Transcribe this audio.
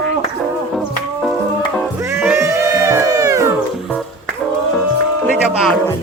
นี่เจ้าบ่าวด้วย